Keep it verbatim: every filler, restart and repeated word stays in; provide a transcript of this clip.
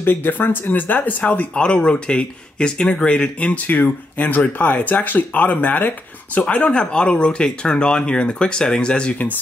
Big difference, and is that is how the auto rotate is integrated into Android Pie. It's actually automatic. So I don't have auto rotate turned on here in the quick settings, as you can see.